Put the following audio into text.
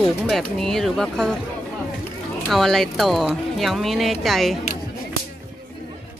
งแบบนี้หรือว่าเขา เอาอะไรต่อยังไม่แน่ใจ